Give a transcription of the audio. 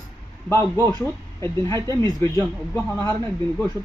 ba uggúa ocúd eddin háite mis goijjón, uggúa honó harone eddin uggúa ocúd.